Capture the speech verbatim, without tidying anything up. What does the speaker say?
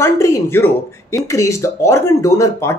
Country in Europe increased the organ donor